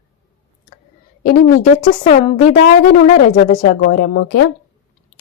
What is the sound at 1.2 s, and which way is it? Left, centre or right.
Speech, left.